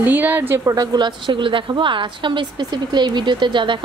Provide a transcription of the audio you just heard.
লিরার যে প্রোডাক্টগুলো আছে সেগুলো দেখাবো। আর আজকে আমরা স্পেসিফিকলি এই ভিডিওতে যা দেখাবো।